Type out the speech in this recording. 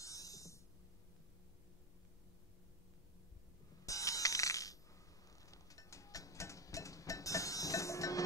(no speech)